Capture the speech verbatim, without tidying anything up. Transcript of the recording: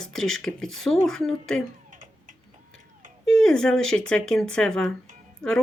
Трішки підсохнути. І залишиться кінцева.